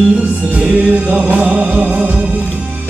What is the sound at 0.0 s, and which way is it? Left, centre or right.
Music, centre.